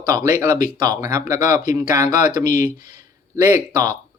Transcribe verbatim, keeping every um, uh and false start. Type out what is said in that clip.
ตอกเลขอาราบิกตอกนะครับ แล้วก็พิมพ์กลางก็จะมี เลขตอก